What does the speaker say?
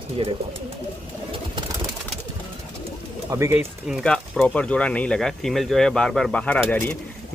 ये देखो अभी गाइस इनका प्रॉपर जोड़ा नहीं लगा है, फीमेल जो है बार बार बाहर आ जा रही है।